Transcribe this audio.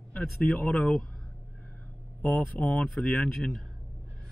That's the auto off on for the engine.